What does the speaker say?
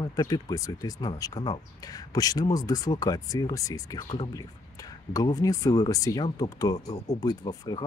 Та підписуйтесь на наш канал. Почнемо з дислокації російських кораблів. Головні сили росіян, тобто обидва фрегати,